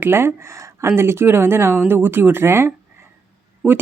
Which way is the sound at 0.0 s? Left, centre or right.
Right.